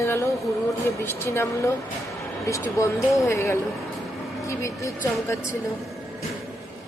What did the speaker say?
গেল, হুড়মুড়িয়ে বৃষ্টি নামলো, বৃষ্টি বন্ধ হয়ে গেল। কি বিদ্যুৎ চমকাচ্ছিল।